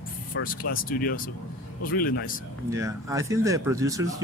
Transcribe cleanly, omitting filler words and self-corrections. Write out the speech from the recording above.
First class studio, so it was really nice. Yeah, I think the producers.